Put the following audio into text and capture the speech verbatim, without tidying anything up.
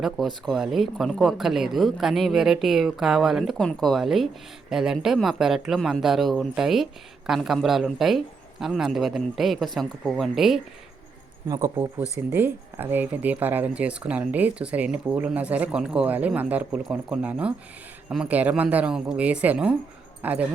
కోసుకోవాలి, కొనుక్కోక్కర్లేదు. కానీ వెరైటీ కావాలంటే కొనుక్కోవాలి. లేదంటే మా పెరట్లో మందారు ఉంటాయి, కనకాంబరాలు ఉంటాయి, అలాగే నందివర్ధనం ఉంటాయి. ఇక శంకు పువ్వు అండి, ఒక పువ్వు పూసింది. అదే అయితే దీపారాధన చేసుకున్నానండి. చూసారు, ఎన్ని పువ్వులు ఉన్నా సరే కొనుక్కోవాలి. మందార పూలు కొనుక్కున్నాను. అమ్మకి ఎర్ర మందారం వేసాను, అదేమో.